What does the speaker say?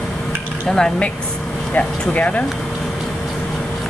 Then I mix, yeah, together.